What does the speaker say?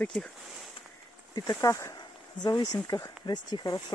Таких пятаках, залысинках расти хорошо.